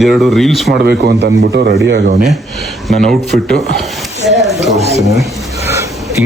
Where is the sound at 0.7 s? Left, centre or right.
Right.